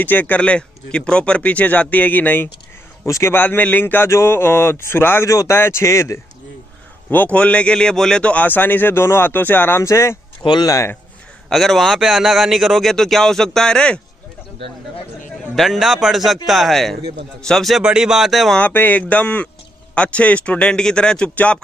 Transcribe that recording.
Check कर ले कि प्रॉपर पीछे जाती है कि नहीं। उसके बाद में लिंग का जो सुराग जो होता है, छेद, वो खोलने के लिए बोले तो आसानी से दोनों हाथों से आराम से खोलना है। अगर वहां पे आनाकानी करोगे तो क्या हो सकता है रे? डंडा पड़ सकता है। सबसे बड़ी बात है वहां पे एकदम अच्छे स्टूडेंट की तरह चुपचाप।